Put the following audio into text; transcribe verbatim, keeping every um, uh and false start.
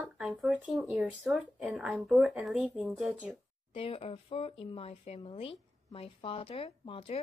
I'm fourteen years old and I'm born and live in Jeju. There are four in my family: my father, mother.